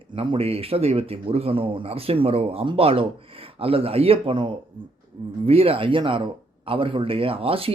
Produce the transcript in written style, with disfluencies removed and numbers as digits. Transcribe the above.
நம்முடைய இஷ்ட தெய்வத்தை முருகனோ, நரசிம்மரோ, அம்பாளோ அல்லது ஐயப்பனோ, வீர ஐயனாரோ அவர்களுடைய ஆசி.